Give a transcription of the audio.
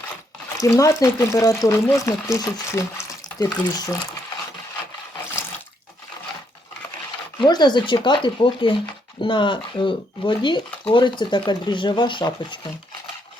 Кімнатної температури, можна трішечки тепліше. Можна зачекати, поки на воді твориться така дріжджова шапочка.